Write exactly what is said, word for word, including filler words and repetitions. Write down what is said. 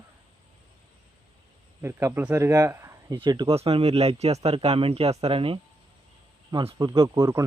మీరు కంపల్సరిగా ఈ చెట్టు కోసమని మీరు లైక్ చేస్తారు, కామెంట్ చేస్తారని మనస్ఫూర్తిగా కోరుకుంటున్నాను.